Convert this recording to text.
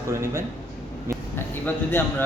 করে নেবেন। হ্যাঁ, এবার যদি আমরা